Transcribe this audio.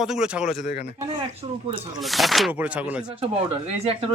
কতগুলো ছাগল আছে এখানে? এখানে 100-র উপরে ছাগল আছে। 100-র উপরে ছাগল আছে। সব বর্ডার। এই যে একটা।